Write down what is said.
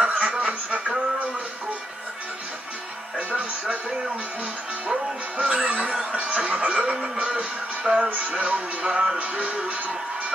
Stams kale kop. En dankzij veel goed boven schieten we pijlsnel naar de top.